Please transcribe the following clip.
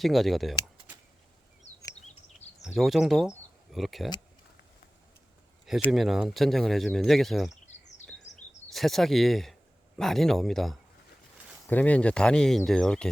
가지가 돼요. 요 정도 이렇게 해주면은, 전정을 해주면 여기서 새싹이 많이 나옵니다. 그러면 이제 단이 이제 이렇게.